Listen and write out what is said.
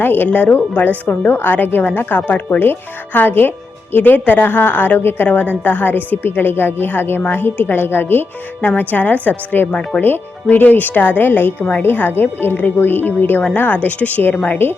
ಎಲ್ಲರೂ ಬಳಸ್ಕೊಂಡು ಆರೋಗ್ಯವನ್ನು ಕಾಪಾಡ್ಕೊಳ್ಳಿ. ಹಾಗೆ ಇದೇ ತರಹ ಆರೋಗ್ಯಕರವಾದಂತಹ ರೆಸಿಪಿಗಳಿಗಾಗಿ ಹಾಗೆ ಮಾಹಿತಿಗಳಿಗಾಗಿ ನಮ್ಮ ಚಾನಲ್ ಸಬ್ಸ್ಕ್ರೈಬ್ ಮಾಡ್ಕೊಳ್ಳಿ. ವಿಡಿಯೋ ಇಷ್ಟ ಆದರೆ ಲೈಕ್ ಮಾಡಿ, ಹಾಗೆ ಎಲ್ರಿಗೂ ಈ ವಿಡಿಯೋವನ್ನು ಆದಷ್ಟು ಶೇರ್ ಮಾಡಿ.